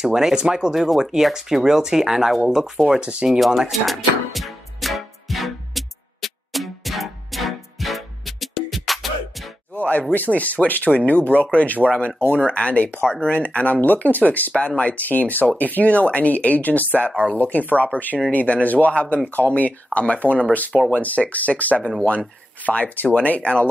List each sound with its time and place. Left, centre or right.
0.0 s speech: centre
0.7 s speech: centre
3.0 s speech: right
3.3 s speech: centre
3.7 s music: centre
9.8 s a sound: left
10.1 s speech: left